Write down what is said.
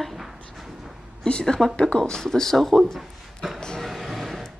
Je ziet echt mijn pukkels. Dat is zo goed.